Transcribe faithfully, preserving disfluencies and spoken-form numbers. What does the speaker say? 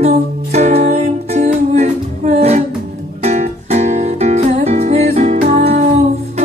No time to regret. Kept his mouth.